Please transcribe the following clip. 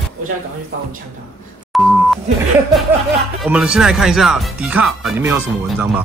我现在赶快去发文呛他。我们先来看一下迪卡啊，里面有什么文章吧。